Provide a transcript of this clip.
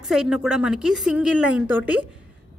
సైడ్న కూడా మనకి సింగిల్ లైన్ తోటి.